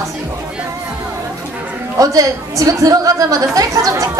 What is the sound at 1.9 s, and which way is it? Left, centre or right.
A woman's voice, right.